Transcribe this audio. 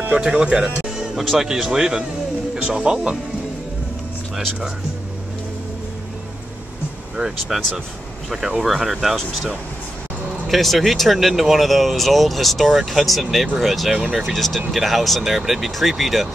Go take a look at it. Looks like he's leaving. Guess I'll follow him. It's a nice car. Very expensive. It's like over 100,000 still. Okay, so he turned into one of those old historic Hudson neighborhoods. I wonder if he just didn't get a house in there, but it'd be creepy to